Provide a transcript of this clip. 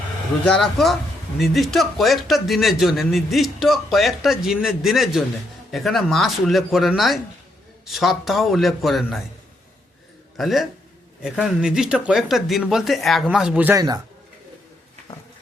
রোজা রাখো নির্দিষ্ট কয়েকটা দিনের জন্য, নির্দিষ্ট কয়েকটা দিনের জন্য। এখানে মাস উল্লেখ করে নাই, সপ্তাহ উল্লেখ করে নাই। তাহলে এখানে নির্দিষ্ট কয়েকটা দিন বলতে এক মাস বোঝায় না।